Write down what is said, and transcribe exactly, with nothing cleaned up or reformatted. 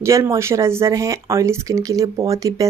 Jail moisturiser है, oily skin के लिए बहुत ही बेस्ट।